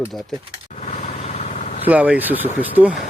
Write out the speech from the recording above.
Продати. Слава Ісусу Христу!